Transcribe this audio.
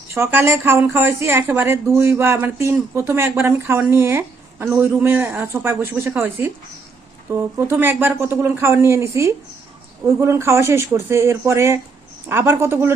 সকালে খাওয়ান খাওয়াইছি একেবারে দুই বা মানে তিন, প্রথমে একবার আমি খাওয়ান নিয়ে মানে ওই রুমে সোফায় বসে বসে খাওয়াইছি। তো প্রথমে একবার কতগুলো খাবার নিয়ে নিছি, ওইগুলো খাওয়া শেষ করছে। এরপরে আবার কতগুলো।